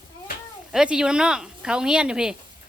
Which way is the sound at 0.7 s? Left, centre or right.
Centre.